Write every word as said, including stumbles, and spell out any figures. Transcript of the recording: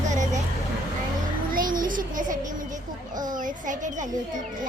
गरज आहे आणि मुलं इंग्लिश शिकण्यासाठी म्हणजे खूप एक्सायटेड झाली होती.